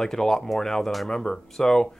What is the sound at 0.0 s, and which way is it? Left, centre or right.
Speech, centre.